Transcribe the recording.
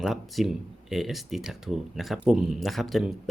รับซิม AIS dtac True นะครับ ปุ่มนะครับจะ